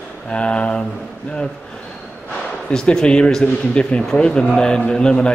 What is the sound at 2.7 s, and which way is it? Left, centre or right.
A man's voice, centre.